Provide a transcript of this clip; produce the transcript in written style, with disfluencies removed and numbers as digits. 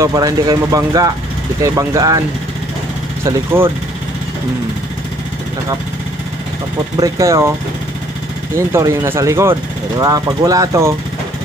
Para hindi kayo mabangga, hindi kayo banggaan sa likod. Naka foot brake kayo, hinto rin yung nasa likod. Eh, di ba? Pag wala to,